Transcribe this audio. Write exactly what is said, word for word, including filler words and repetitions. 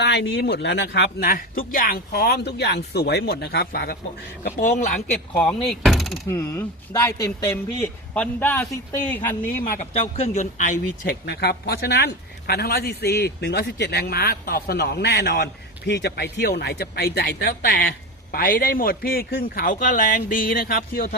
ใต้นี้หมดแล้วนะครับนะทุกอย่างพร้อมทุกอย่างสวยหมดนะครับ ฝากระโปรงกระโปรงหลังเก็บของนี่อื้อหือได้เต็มเต็มๆพี่ Honda City คันนี้มากับเจ้าเครื่องยนต์ i-VTEC นะครับ เพราะฉะนั้น พันห้าร้อยซีซี หนึ่งร้อยสิบเจ็ด แรงม้าตอบสนองแน่นอน พี่จะไปเที่ยวไหนจะไปไหนแล้วแต่ไปได้หมดพี่ขึ้นเขาก็แรงดีนะครับ เที่ยว